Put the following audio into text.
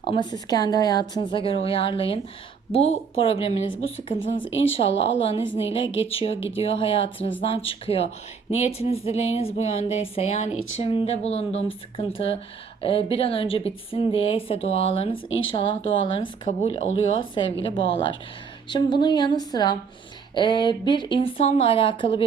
Ama siz kendi hayatınıza göre uyarlayın. Bu probleminiz, bu sıkıntınız inşallah Allah'ın izniyle geçiyor, gidiyor, hayatınızdan çıkıyor. Niyetiniz, dileğiniz bu yöndeyse, yani içimde bulunduğum sıkıntı bir an önce bitsin diye ise dualarınız, inşallah dualarınız kabul oluyor sevgili boğalar. Şimdi bunun yanı sıra bir insanla alakalı bir